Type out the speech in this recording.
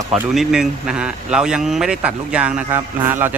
ขอดูนิดนึงนะฮะเรายังไม่ได้ตัดลูกยางนะครับนะฮะเราจะ